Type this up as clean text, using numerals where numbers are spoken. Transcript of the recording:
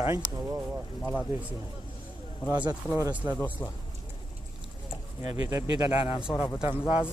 Ova. Молодец. Murojaat qilaverasizlar, do'stlar. Ya bedalarni ham so'rab o'tamiz hozir.